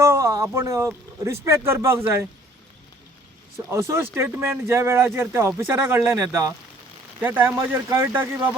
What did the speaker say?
आपूण रिस्पेक्ट करपाक जाय. सो असो स्टेटमेंट ज्या वेळाचेर त्या ऑफिसरा कडल्यान येता, त्या टायमाचेर कळटा की बाबा.